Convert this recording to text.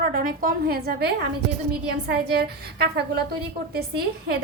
অনেক কম হয়ে যাবে। আমি যেহেতু মিডিয়াম সাইজের কাঁথাগুলো তৈরি করতেছি।